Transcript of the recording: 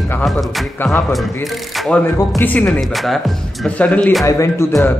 कहाँ पर होती है, कहाँ पर होती है, और मेरे को किसी ने नहीं बताया। But suddenly I went to the